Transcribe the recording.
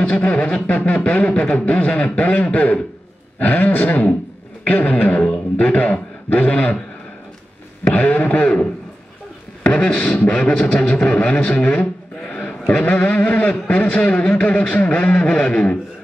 चलचित्र रजतपटमा पहिलो पटक दुईजना ट्यालेन्टेड, ह्यान्डसम, के भन्ने अब, दुईजना भाइहरूको प्रवेश भएको छ चलचित्र रानीसँगै। र म उहाँहरूलाई परिचय, इन्ट्रोडक्सन गराउनको लागि।